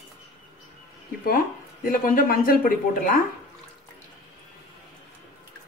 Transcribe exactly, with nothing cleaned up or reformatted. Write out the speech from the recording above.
இப்போ இதில் கொஞ்சம் மஞ்சள் பொடி போட்டுடலாம்.